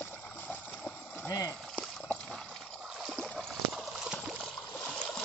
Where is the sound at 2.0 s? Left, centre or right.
Centre.